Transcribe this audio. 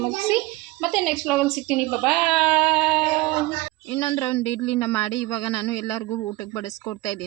ಮುಗಿಸಿ ಮತ್ತೆ ನೆಕ್ಸ್ಟ್ ವ್ಲಾಗಲ್ಲಿ ಸಿಗ್ತೀನಿ. ಬಾಯ್. ಇನ್ನೊಂದು ರೌಂಡ್ ಇಡ್ಲಿನ ಮಾಡಿ ಇವಾಗ ನಾನು ಎಲ್ಲರಿಗೂ ಊಟಕ್ಕೆ ಬಡಿಸ್ಕೊಡ್ತಾ ಇದ್ದೀನಿ.